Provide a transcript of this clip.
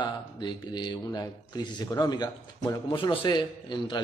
De una crisis económica. Bueno, como yo no sé, en realidad.